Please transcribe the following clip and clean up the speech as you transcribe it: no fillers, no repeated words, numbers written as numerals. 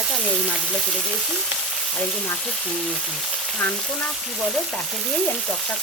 আমি এই মাছগুলো কেটে দিয়েছি। আর এই যে মাছের কানকোনা কী বলে তাকে দিয়েই আমি টকটা।